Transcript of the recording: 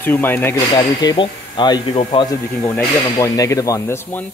To my negative battery cable. You can go positive, you can go negative. I'm going negative on this one.